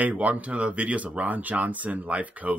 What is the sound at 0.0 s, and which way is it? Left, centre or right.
Speech, right.